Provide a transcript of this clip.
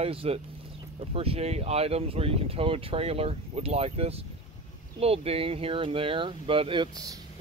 Guys that appreciate items where you can tow a trailer would like this. A little ding here and there, but it's